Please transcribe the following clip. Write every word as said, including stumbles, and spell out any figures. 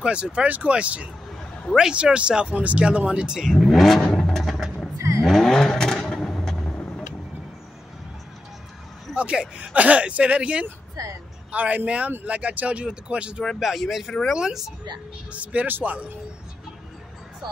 Question. First question. Rate yourself on a scale of one to ten. Ten. Okay. Say that again. Ten. All right, ma'am. Like I told you what the questions were about. You ready for the real ones? Yeah. Spit or swallow?